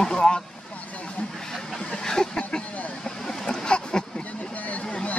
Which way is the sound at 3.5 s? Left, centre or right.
Left.